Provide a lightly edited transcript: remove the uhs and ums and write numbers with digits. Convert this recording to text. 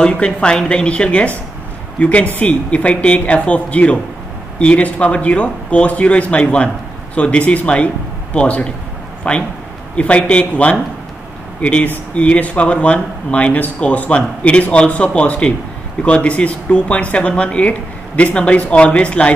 You can find the initial guess. You can see if I take f of 0, e raised to power 0, cos 0 is my 1. So this is my positive. Fine. If I take 1, it is e raised to power 1 minus cos 1. It is also positive because this is 2.718. This number is always lies.